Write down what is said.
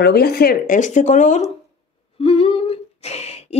Lo voy a hacer este color.